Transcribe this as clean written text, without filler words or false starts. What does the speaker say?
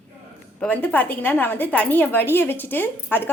இப்போ வந்து பார்த்தீங்கன்னா நான் வந்து தண்ணியை வடிய வச்சுட்டு அதுக்கப்புறம்.